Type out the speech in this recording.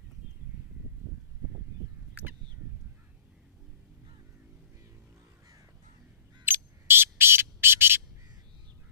(no speech)